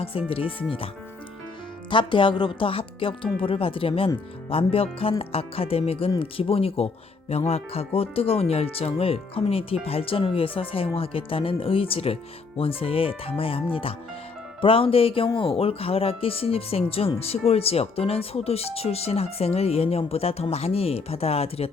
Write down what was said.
학생들이 있습니다. Top 대학으로부터 합격 통보를 받으려면 완벽한 academic은 기본이고 명확하고 뜨거운 열정을 커뮤니티 발전을 위해서 사용하겠다는 의지를 원서에 담아야 합니다. 브라운대의 경우 올 가을 학기 신입생 중 시골 지역 또는 소도시 출신 학생을 예년보다 더 많이 받아들였.